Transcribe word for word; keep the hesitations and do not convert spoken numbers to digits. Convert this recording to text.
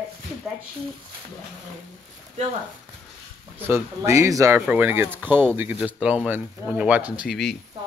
Two bed sheets. Philip. So these are for when it gets cold. You can just throw them in when you're watching T V.